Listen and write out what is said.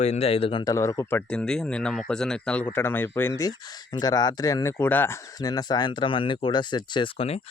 5 గంటల వరకు పట్టింది. నిన్న మొక్కజొన్న విత్తనాలు కుట్టడం అయిపోయింది. ఇంకా రాత్రి అన్నీ కూడా నిన్న సాయంత్రం అన్నీ కూడా సెట్ చేసుకొని.